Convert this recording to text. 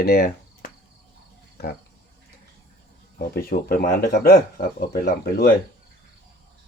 แน่ ครับ เอาไปโชคไปหมานเด้อครับเด้อครับเอาไปร่ำไปรวย